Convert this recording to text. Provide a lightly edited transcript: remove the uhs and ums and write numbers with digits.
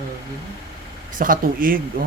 Isa ka tuig. Oh.